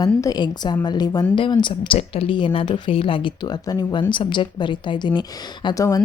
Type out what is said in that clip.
ಒಂದು ಎಕ್ಸಾಮಲ್ಲಿ ಒಂದೇ ಒಂದು ಸಬ್ಜೆಕ್ಟಲ್ಲಿ ಏನಾದರೂ ಫೇಲ್ ಆಗಿತ್ತು, ಅಥವಾ ನೀವು ಒಂದು ಸಬ್ಜೆಕ್ಟ್ ಬರಿತಾ ಇದ್ದೀನಿ ಅಥವಾ ಒಂದು.